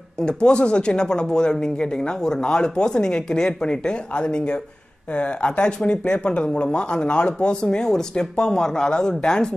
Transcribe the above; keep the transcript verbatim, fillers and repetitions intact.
இந்த போசஸ் வச்சு என்ன பண்ண போகுது அப்படின்னு கேட்டிங்கன்னா, ஒரு நாலு போஸை நீங்கள் கிரியேட் பண்ணிட்டு அதை நீங்கள் அட்டாச் பண்ணி ப்ளே பண்ணுறது மூலமாக அந்த நாலு போஸுமே ஒரு ஸ்டெப்பாக மாறணும். அதாவது ஒரு டான்ஸ்.